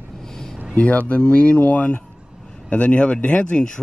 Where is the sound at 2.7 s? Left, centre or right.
Left.